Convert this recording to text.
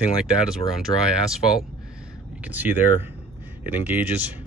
Like that as we're on dry asphalt. You can see there it engages.